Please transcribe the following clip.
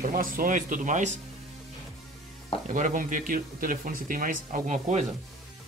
Informações e tudo mais. E agora vamos ver aqui o telefone se tem mais alguma coisa.